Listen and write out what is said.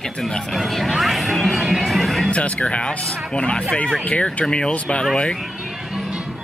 To nothing. Tusker House, one of my favorite character meals, by the way.